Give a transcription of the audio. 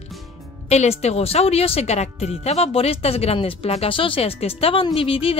El estegosaurio se caracterizaba por estas grandes placas óseas que estaban divididas